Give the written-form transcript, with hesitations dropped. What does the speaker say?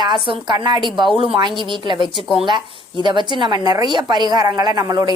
கிளாஸும் கண்ணாடி பவுலும் வாங்கி வீட்டில் வச்சுக்கோங்க. இதை வச்சு நம்ம நிறைய பரிகாரங்களை நம்மளுடைய